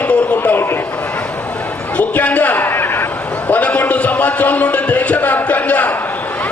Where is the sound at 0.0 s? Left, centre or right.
Left.